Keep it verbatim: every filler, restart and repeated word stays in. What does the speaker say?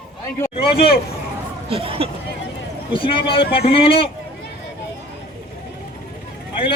ఈరోజు హుస్నాబాద్ పట్టణంలో మహిళా.